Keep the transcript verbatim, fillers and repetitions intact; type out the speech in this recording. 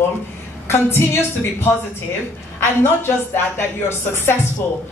Continues to be positive, and not just that, that you're successful.